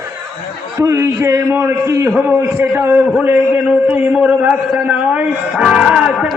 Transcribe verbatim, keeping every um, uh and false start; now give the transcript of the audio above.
তুই যে মোর কি হবো সেটাও ভুলে গেল, তুই মোর বাচ্চা নয়। আজ থেকে।